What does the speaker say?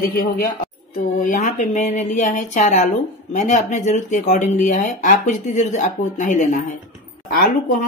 देखिए हो गया। तो यहाँ पे मैंने लिया है 4 आलू, मैंने अपने जरूरत के अकॉर्डिंग लिया है, आपको जितनी जरूरत है आपको उतना ही लेना है। आलू को।